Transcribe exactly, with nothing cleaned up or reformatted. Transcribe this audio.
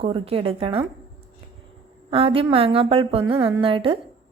കുറുക്കിയെടുക്കണം. ആദ്യം മാങ്ങാ പൾപ്പൊന്ന് നന്നായിട്ട്